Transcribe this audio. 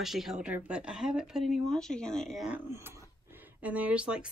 Washi holder, but I haven't put any washi in it yet. And there's like